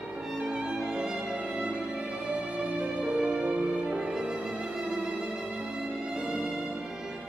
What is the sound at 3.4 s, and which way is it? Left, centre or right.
Music, right.